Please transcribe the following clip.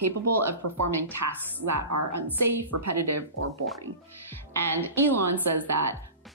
Capable of performing tasks that are unsafe, repetitive, or boring. And Elon says that